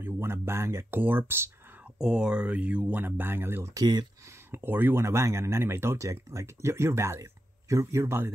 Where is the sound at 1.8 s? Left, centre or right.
Centre; by 3.6 s right.